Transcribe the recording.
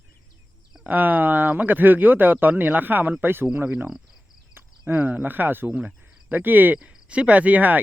มันก็ถืกอยู่ แต่ตอนนี้ราคามันไปสูงแล้วพี่น้อง ราคาสูงแล้ว ตะกี้ 1845